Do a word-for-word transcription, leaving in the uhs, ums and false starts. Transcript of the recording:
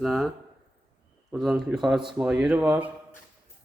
Buradan yuxarı çıxmağa yeri var.